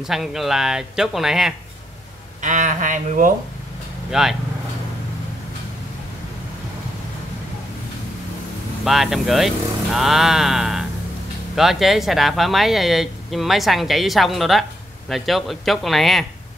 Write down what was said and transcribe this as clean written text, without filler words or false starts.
Xăng là chốt con này ha. A24. Rồi. 350. Đó. Có chế xe đạp phải máy xăng chạy dưới sông rồi đó. Là chốt con này ha.